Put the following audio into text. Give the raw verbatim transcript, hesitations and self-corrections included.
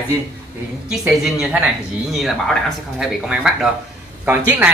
Zin. Thì chiếc xe zin như thế này thì dĩ nhiên là bảo đảm sẽ không thể bị công an bắt được. Còn chiếc này.